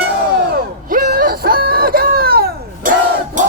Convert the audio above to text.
윤석열!